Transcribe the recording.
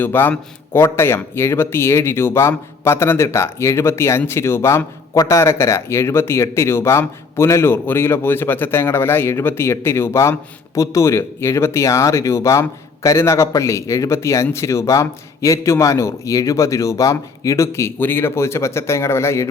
രൂപ, കോട്ടയം 77 രൂപ, പത്തനംതിട്ട 75 രൂപ, കൊട്ടാരക്കര 78 രൂപ, പുനലൂർ 1 കിലോ പൊതിച്ച പച്ചത്തേങ്ങയുടെ വില 78 രൂപ, പുത്തൂര് 76 രൂപ, കരുനാഗപ്പള്ളി 75 രൂപ, ഏറ്റുമാനൂർ 70 രൂപ, ഇടുക്കി 1 കിലോ പൊതിച്ച പച്ചത്തേങ്ങയുടെ വില.